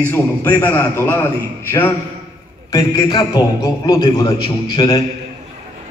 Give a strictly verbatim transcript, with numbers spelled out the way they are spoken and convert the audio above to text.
Mi sono preparato la valigia perché tra poco lo devo raggiungere.